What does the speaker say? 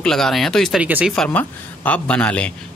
लगा रहे हैं तो इस तरीके से ही फर्मा आप बना लें।